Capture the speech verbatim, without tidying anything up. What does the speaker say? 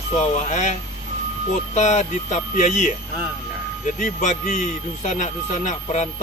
Sarawak eh kota di Tapiayi. Ah, Jadi bagi dusanak-dusanak perantau.